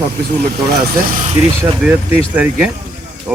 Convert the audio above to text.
সব কিছু উল্লেখ করা আছে। 30/7/2023 তারিখে।